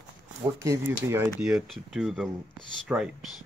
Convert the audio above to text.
What gave you the idea to do the stripes?